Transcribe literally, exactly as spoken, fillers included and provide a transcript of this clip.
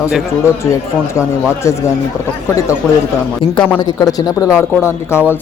So చూడొచ్చు, head phones కానీ watches కానీ ప్రతి ఒక్కటి తక్కువ దొరుకుతాయి అన్నమాట. ఇంకా మనకి ఇక్కడ చిన్నపిల్లలు ఆడుకోవడానికి కావాల్సిన.